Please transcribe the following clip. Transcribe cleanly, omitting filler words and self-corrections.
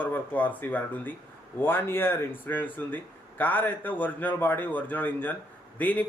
వరకు RC valid ఉంది. 1 year insurance ఉంది. కార్ అయితే original body, original engine. దీని